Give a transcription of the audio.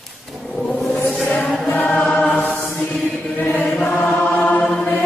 Ove se andassi per